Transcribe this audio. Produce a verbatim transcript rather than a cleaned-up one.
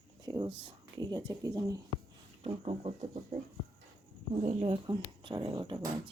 Fuse কী গেছে কী জানি, টুং টুং করতে করতে গেল। এখন সাড়ে এগারোটা বাজে।